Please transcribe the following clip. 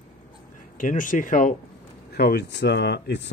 Can you see how it's